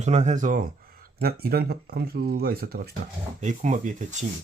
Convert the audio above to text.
단순화해서 그냥 이런 함수가 있었다고 합시다. A, B의 대칭이.